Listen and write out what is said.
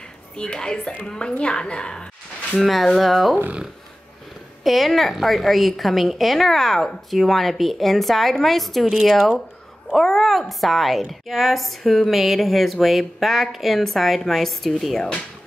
See you guys mañana. Mello, in, are you coming in or out? Do you want to be inside my studio or outside? Guess who made his way back inside my studio?